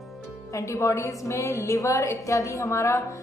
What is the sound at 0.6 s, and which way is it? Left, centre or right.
A woman's voice, left.